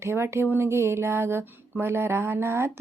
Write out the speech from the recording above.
ठेवा ठेवून गेला ग. मला रानात.